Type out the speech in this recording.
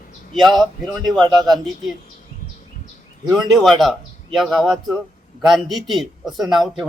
या भिरोंडेवाडा गांधीतीर, भिरोंडेवाडा या गावाचं गांधीतीर असं नाव ठेवण्यात.